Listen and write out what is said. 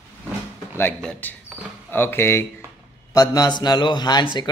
Like that. Okay, పద్మాసనాలో hands ఎక్కడ?